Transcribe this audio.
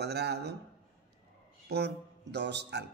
Cuadrado por 2 al